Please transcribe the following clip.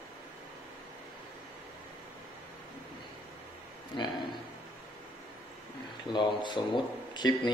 ลองสมมุติคลิปนี้